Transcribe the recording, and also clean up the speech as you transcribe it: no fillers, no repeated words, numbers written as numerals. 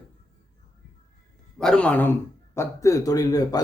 வருமானம், 10 தொழில்,